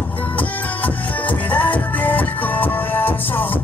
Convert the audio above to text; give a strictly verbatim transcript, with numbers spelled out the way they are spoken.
Cuidarte el corazón.